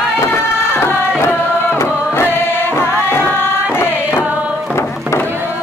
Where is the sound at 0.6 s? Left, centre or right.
Left.